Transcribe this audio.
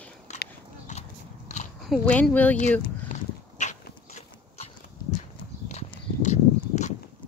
When will you?